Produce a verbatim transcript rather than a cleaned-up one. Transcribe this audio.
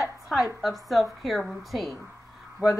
Type of self-care routine, whether